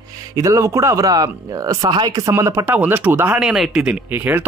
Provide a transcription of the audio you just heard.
ಇದೆಲ್ಲವೂ ಕೂಡ ಅವರ ಸಹಾಯಕ್ಕೆ ಸಂಬಂಧಪಟ್ಟ ಒಂದಷ್ಟು ಉದಾಹರಣೆಯನ್ನು ಇಟ್ಟಿದ್ದೀನಿ. ಈಗ ಹೇಳ್ತಾ.